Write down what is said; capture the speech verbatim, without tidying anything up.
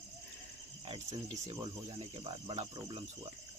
AdSense disable हो जाने के बाद बड़ा प्रॉब्लम्स हुआ।